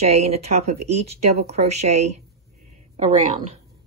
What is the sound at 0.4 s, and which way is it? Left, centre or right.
Speech, right.